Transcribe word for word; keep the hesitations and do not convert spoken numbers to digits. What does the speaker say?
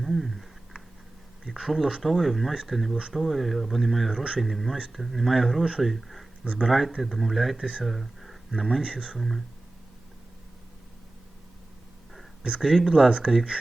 Ну, якщо влаштовує, вносьте, не влаштовує або немає грошей, не вносьте. Немає грошей, збирайте, домовляйтеся на менші суми. Підскажіть, будь ласка, якщо